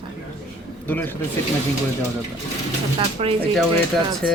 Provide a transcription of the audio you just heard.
দুলের সাথে set matching করে দেওয়া যাবে। আচ্ছা, তারপরে এই যে এটা ওয়েট আছে।